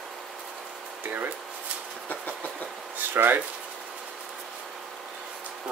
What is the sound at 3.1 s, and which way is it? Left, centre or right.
Speech, right.